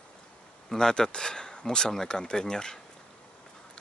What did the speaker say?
На этот мусорный контейнер.